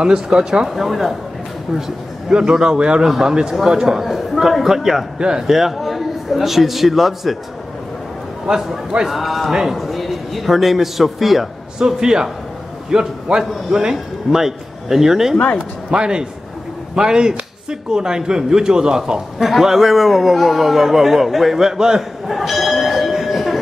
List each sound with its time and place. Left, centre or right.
0.0 s speech: centre
0.7 s a man's voice: centre; by 3.1 s right
3.1 s a man's voice: centre
8.5 s a man's voice: centre
9.0 s a man's voice: centre
11.8 s a man's voice: centre
22.3 s bell: centre